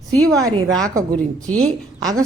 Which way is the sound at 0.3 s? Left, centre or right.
Centre.